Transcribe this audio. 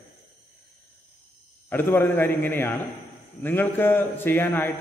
അടുത്ത് പറയുന്ന കാര്യം ഇങ്ങനെയാണ്. നിങ്ങൾക്ക് ചെയ്യാനായിട്ട്.